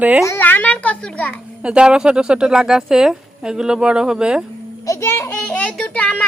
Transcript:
আমার কচুর গাছ যারা ছোট ছোট লাগাছে, এগুলো বড় হবে। এই যে এই দুটো আমার।